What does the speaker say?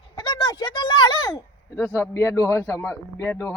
એ તો ડોશીઓ તો લડ. એ તો બે ડોહન બે ડોહા.